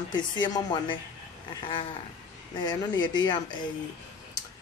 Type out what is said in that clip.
Ampesie mɔmɔne. Ahaa. Na ɛno na yɛde yɛ ɛyi.